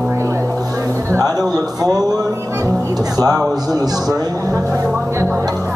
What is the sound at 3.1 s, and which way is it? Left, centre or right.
A man's voice, right.